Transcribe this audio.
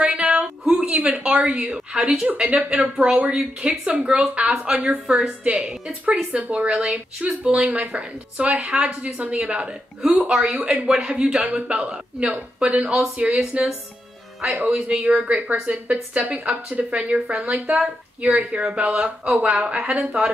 Right now? Who even are you? How did you end up in a brawl where you kicked some girl's ass on your first day? It's pretty simple, really. She was bullying my friend, so I had to do something about it. Who are you and what have you done with Bella? No, but in all seriousness, I always knew you were a great person, but stepping up to defend your friend like that, you're a hero, Bella. Oh wow, I hadn't thought